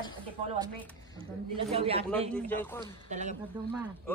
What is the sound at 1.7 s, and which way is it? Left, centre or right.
Speech, centre.